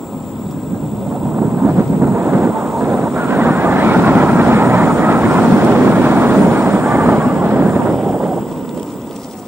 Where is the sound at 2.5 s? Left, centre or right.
Centre.